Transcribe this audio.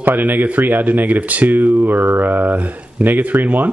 Multiply to negative 3, add to negative 2, or negative 3 and 1.